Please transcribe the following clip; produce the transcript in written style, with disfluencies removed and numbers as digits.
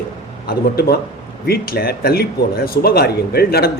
அது மட்டுமா, வீட்டில் தள்ளி போன சுபகாரியங்கள் நடந்து.